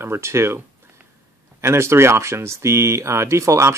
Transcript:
Number 2. And there's three options. The default option